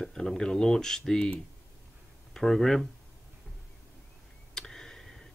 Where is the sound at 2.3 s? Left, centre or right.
Centre.